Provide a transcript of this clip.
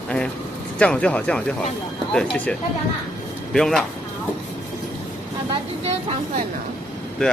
哎，这样就好，这样就好了。对，谢谢。要不要辣？不用辣。好。爸爸，这就是肠粉了。对啊。